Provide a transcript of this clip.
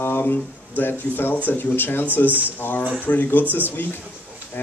that you felt that your chances are pretty good this week.